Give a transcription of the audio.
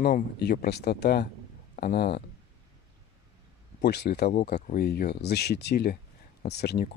Ее простота, она после того, как вы ее защитили от сорняков.